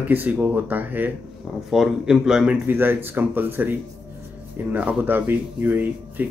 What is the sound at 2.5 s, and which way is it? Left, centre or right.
Speech, right.